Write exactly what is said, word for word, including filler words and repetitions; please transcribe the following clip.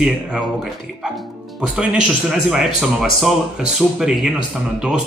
Ovoga tipa. Postoji nešto što se naziva Epsomova sol, super je jednostavno dostupno.